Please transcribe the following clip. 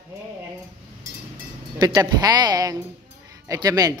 เป็นตาแพง ไอ้เจ้าแม่น